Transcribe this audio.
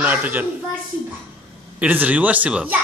Nitrogen. Reversible. It is reversible. Yeah.